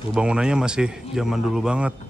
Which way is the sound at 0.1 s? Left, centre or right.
Centre.